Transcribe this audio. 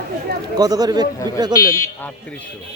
কত করে বিক্রয় করলেন? 3800।